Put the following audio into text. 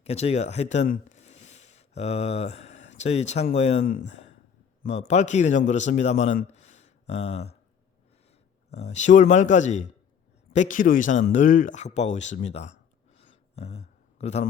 저희가 하여튼 저희 창고에는 뭐 밝히기는 좀 그렇습니다만은 10월 말까지 100kg 이상은 늘 확보하고 있습니다. 그렇다는.